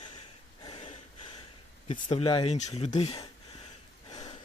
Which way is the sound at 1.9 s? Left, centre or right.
Left.